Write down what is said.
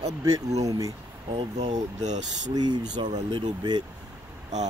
A bit roomy, although the sleeves are a little bit